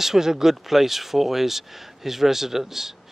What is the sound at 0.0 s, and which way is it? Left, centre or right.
Speech, centre.